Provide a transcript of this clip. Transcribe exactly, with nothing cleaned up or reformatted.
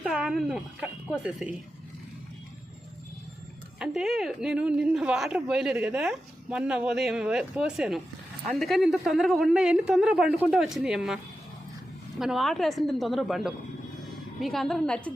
ఆనందం. కోసేసేయి. అంటే నేను నిన్న వాటర్ పోయలేదు కదా, మొన్న ఉదయం పోసాను, అందుకని ఇంత తొందరగా ఉన్నాయని తొందరగా పండుకుంటూ వచ్చింది అమ్మ. మనం వాటర్ వేస్తుంటే ఇంత తొందరగా పండవు. మీకు అందరికి నచ్చి.